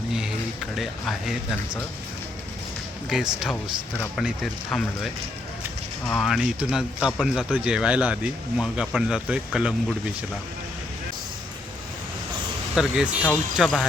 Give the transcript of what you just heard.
आणि हे इकडे आहे त्यांचं गेस्ट हाऊस. तर आपण इथे थांबलो आहे आणि इथून आता आपण जातो जेवायला आधी, मग आपण जातो आहे कलंगुट बीचला. तर गेस्ट हाऊसच्या बाहेर.